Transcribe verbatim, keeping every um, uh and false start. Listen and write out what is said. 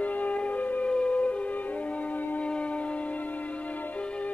(no speech)